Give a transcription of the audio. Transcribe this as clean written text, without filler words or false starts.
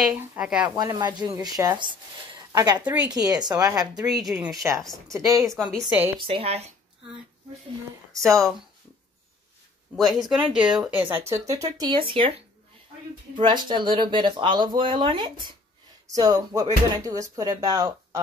I got one of my junior chefs. I got three kids, so I have three junior chefs. Today is going to be Saige. Say hi. Hi. Where's the milk? So what he's going to do is I took the tortillas here, brushed a little bit of olive oil on it. So what we're going to do is put about